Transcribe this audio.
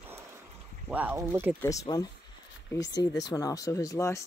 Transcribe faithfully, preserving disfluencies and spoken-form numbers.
Wow, look at this one. You see this one also has lost